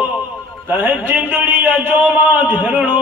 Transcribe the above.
تنهن جندڙيءَ جو مان جهرڻو.